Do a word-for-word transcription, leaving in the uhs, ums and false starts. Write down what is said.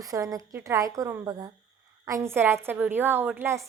उसळ नक्की ट्राय करून बघा. आणि जर आजचा व्हिडिओ आवडला असेल.